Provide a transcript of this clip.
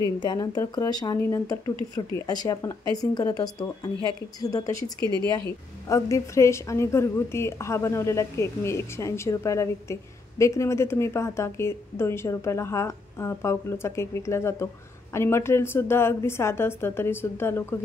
Cream, त्यानंतर crush आणि नंतर टुटी फ्रुटी अशी आपण आयसिंग करत असतो आणि ह्या केकचीसुद्धा तशीच केलेली आहे. अगदी फ्रेश आणि घरगुती हा बनवलेला केक मी 180 रुपयाला विकते. बेकरीमध्ये तुम्ही पाहता की 200 रुपयाला हा पाव किलोचा केक विकला जातो आणि मटेरियलसुद्धा अगदी साधं असतं, तरीसुद्धा लोक.